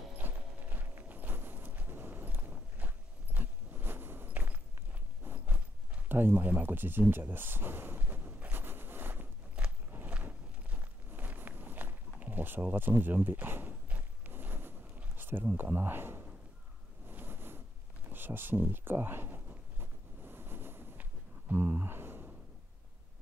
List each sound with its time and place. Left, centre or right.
0.2 s clip-clop: right
3.3 s a sound: right
6.0 s speech: right
8.3 s zipper: right
9.6 s biting: centre
10.0 s walk: right
14.3 s a sound: right
15.5 s speech: right
17.1 s a sound: right